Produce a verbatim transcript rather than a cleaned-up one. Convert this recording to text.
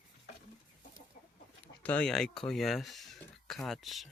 To jajko jest kaczy.